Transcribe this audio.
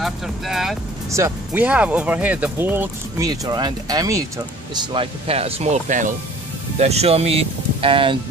After that, so we have over here the voltmeter and ammeter. It's like a small panel that show me and